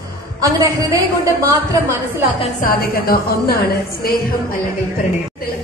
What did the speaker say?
അങ്ങനെ ഹൃദയം കൊണ്ട് മാത്രം മനസ്സിലാക്കാൻ സാധിക്കുന്ന ഒന്നാണ് സ്നേഹം അല്ലെങ്കിൽ പ്രണയം.